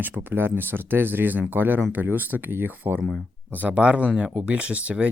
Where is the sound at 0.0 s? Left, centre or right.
Right.